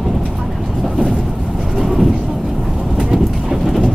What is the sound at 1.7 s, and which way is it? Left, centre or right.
Vehicle, centre.